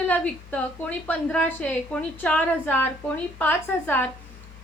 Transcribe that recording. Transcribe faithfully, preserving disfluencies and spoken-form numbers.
विकतं, कोणी पंधराशे, कोणी चार हजार, कोणी पाच हजार.